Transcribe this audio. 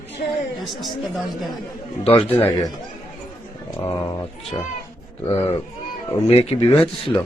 আজকে 10 দিন আগে। 10 দিন আগে। আচ্ছা, মেয়ে কি বিবাহিত ছিল?